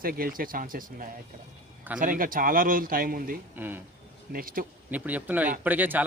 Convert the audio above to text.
గెలిచే ఛాన్సెస్ ఉన్నాయా ఇక్కడ? సరే, ఇంకా చాలా రోజులు టైం ఉంది. నెక్స్ట్ నేను ఇప్పుడు చెప్తున్నా, ఇప్పటికే చాలా.